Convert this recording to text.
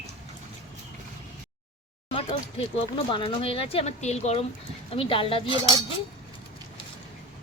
আমার ঠেকুয়াগুলো বানানো হয়ে গেছে। আমার তেল গরম, আমি ডালডা দিয়ে ভাজছি।